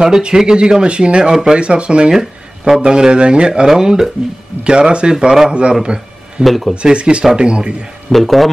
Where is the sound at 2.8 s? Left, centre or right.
Right.